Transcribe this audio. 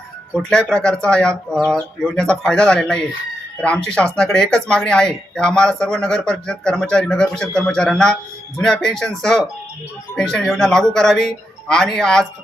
कुठल्याही प्रकारचा या योजनेचा फायदा झालेला नाही आहे. तर आमची शासनाकडे एकच मागणी आहे की आम्हाला सर्व नगर परिषद कर्मचारी, नगर परिषद कर्मचाऱ्यांना जुन्या पेन्शनसह पेन्शन योजना लागू करावी आणि आज.